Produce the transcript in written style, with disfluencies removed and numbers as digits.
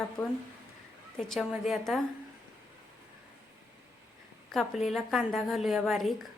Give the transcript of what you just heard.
आपण त्याच्यामध्ये आता कापलेला कांदा घालूया बारीक.